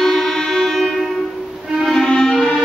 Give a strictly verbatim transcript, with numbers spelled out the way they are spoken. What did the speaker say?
(no speech)